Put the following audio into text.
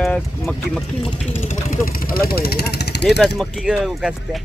मक्की मक्की मक्की मक्की तो अलग हो जाएगी ना, ये वैसे मक्की का वो कह सकते हैं।